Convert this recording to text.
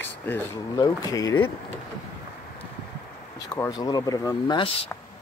Is located. This car is a little bit of a mess.